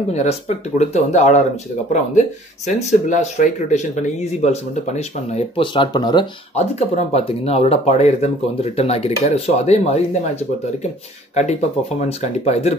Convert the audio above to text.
கொஞ்சம் ரெஸ்பெக்ட் கொடுத்து வந்து ஆட ஆரம்பிச்சதுக்கப்புறம் வந்து சென்சிபிளாக ஸ்ட்ரைக் ரொட்டேஷன் பண்ணி ஈஸி பால்ஸ் மட்டும் பனிஷ் பண்ண எப்போ ஸ்டார்ட் பண்ணாரோ அதுக்கப்புறம் பார்த்தீங்கன்னா அவரோட பழைய ரிதமுக்கு வந்து ரிட்டர்ன் ஆகியிருக்காரு. ஸோ அதே மாதிரி இந்த மேட்சை பொறுத்த வரைக்கும் கண்டிப்பாக பர்ஃபார்மன்ஸ் கண்டிப்பாக.